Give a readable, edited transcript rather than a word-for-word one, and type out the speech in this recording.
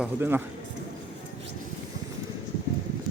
Година.